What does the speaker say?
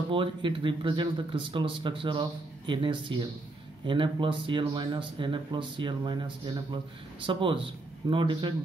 Suppose it represents the crystal structure of NaCl, Na plus Cl minus, Na plus Cl minus, Na plus. Suppose no defect.